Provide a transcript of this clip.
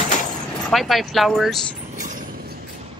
Bye bye, flowers.